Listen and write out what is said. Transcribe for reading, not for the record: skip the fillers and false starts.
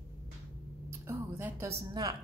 Oh, that does not